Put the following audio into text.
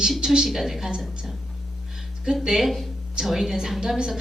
10초 시간을 가졌죠. 그때 저희는 상담에서.